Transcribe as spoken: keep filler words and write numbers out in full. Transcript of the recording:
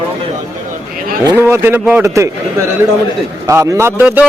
മൂന്ന് പോത്തിനിപ്പോ എടുത്ത്. അന്നത്.